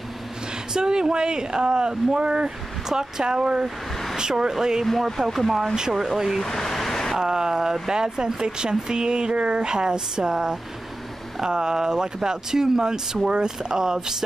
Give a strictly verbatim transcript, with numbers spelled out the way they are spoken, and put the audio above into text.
So anyway, uh, more Clock Tower shortly, more Pokemon shortly. Uh, Bad Fanfiction Theater has uh, uh, like about two months worth of stuff.